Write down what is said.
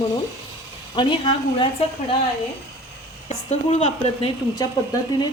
म्हणून. आणि हा गुळाचा खडा आहे, जास्त गूळ वापरत नाही, तुमच्या पद्धतीने.